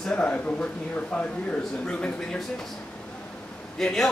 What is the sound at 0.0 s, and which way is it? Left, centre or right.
Speech, centre.